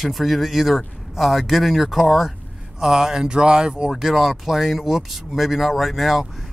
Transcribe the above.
For you to either get in your car and drive or get on a plane. Whoops, maybe not right now.